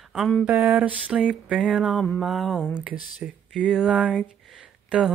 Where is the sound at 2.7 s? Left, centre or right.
Right.